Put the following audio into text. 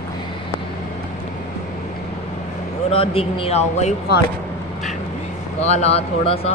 और दिख नहीं रहा होगा, ये काला थोड़ा सा।